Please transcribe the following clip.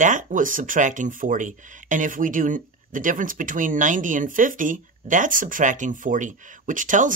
That was subtracting 40. And if we do the difference between 90 and 50, that's subtracting 40, which tells